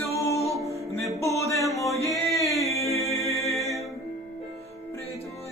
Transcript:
Не буде моїм. При твоїй.